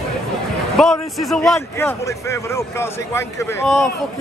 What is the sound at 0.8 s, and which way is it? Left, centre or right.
A man's voice, centre.